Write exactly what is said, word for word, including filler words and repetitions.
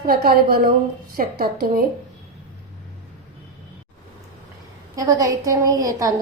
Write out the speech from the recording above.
प्रकारे बनवू शकतात तुम्ही. हे बघा, इथे मी हे तांदूळ.